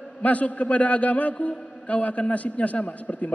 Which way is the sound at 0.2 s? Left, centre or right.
Left.